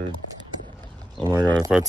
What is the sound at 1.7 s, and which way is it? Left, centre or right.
Speech, centre.